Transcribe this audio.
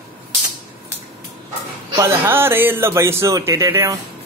16 ఏళ్ల వయసు.